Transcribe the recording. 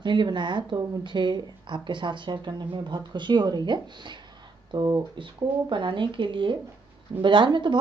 अपने लिए बनाया, तो मुझे आपके साथ शेयर करने में बहुत खुशी हो रही है। तो इसको बनाने के लिए बाज़ार में तो बहुत।